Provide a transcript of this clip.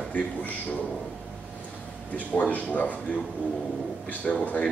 Κατοίκους της πόλης του Ναυπλίου, που πιστεύω θα είναι.